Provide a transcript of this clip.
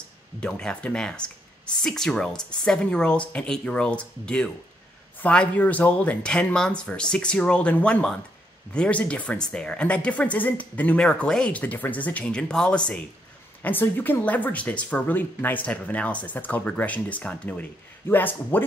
Don't have to mask. 6-year-olds, 7-year-olds, and 8-year-olds do. 5 years old and 10 months versus 6-year-old and 1 month, there's a difference there. And that difference isn't the numerical age, the difference is a change in policy. And so you can leverage this for a really nice type of analysis. That's called regression discontinuity. You ask, what